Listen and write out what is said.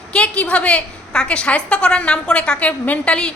কে কিভাবে কাকে শায়েস্তা করার নাম করে কাকে মেন্টালি।